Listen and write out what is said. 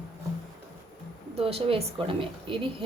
దోశ వేసుకోవడమే. ఇది.